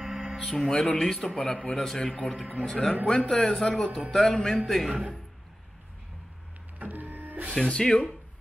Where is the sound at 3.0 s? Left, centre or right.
Left.